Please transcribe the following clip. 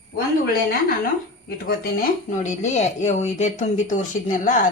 ಒಂದು ಉಳ್ಳೆನ ನಾನು ಇಟ್ಕೋತೀನಿ. ನೋಡಿ, ಇಲ್ಲಿ ಇದೇ ತುಂಬಿ ತೋರಿಸಿದ್ನೆಲ್ಲ.